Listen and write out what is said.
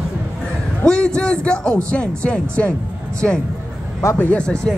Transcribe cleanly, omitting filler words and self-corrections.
We just got, oh, Sheng, Sheng, Sheng, Sheng. Papi, yes, Sheng.